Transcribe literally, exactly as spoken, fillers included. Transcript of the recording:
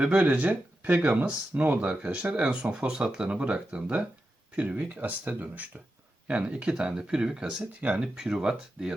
Ve böylece P E G A'mız ne oldu arkadaşlar? En son fosfatlarını bıraktığında piruvik asite dönüştü. Yani iki tane de piruvik asit, yani piruvat diye.